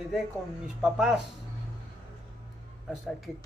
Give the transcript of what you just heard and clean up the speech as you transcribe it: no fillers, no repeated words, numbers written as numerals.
Quedé con mis papás hasta que.